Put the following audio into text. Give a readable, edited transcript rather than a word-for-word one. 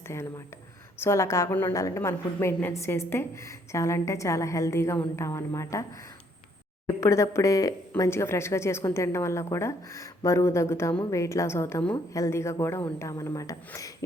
అనమాట. సో అలా కాకుండా ఉండాలంటే మన ఫుడ్ మెయింటెనెన్స్ చేస్తే చాలా అంటే చాలా హెల్తీగా ఉంటాం అనమాట. ఎప్పటికప్పుడే మంచిగా ఫ్రెష్గా చేసుకుని తినడం వల్ల కూడా బరువు తగ్గుతాము, వెయిట్ లాస్ అవుతాము, హెల్తీగా కూడా ఉంటామన్నమాట.